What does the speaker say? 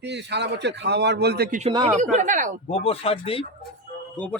সারা বছর খাবার বলতে কিছু না, আপনার গোবর সার দিই, গোবর।